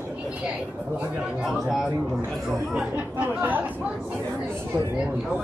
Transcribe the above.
I got one of things on that. It's quite warm.